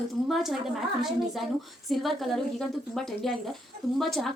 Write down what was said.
ತುಂಬ ಚೆನ್ನಾಗಿದೆ. Matte finishing design, silver colour ಈಗಂತೂ ತುಂಬ ಟ್ರೆಂಡಿ ಆಗಿದೆ. ತುಂಬ ಚೆನ್ನಾಗಿ.